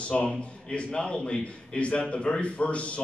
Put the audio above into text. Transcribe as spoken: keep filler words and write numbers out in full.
Song is not only is that the very first song.